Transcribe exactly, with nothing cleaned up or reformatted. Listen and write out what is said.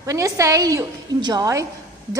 When you say you enjoy,